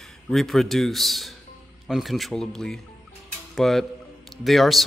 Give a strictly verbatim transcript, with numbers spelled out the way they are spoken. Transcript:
reproduce uncontrollably, but they are so